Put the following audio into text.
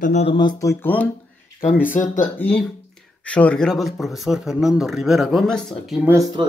Nada más estoy con camiseta y short. Graba el profesor Fernando Rivera Gómez. Aquí muestro.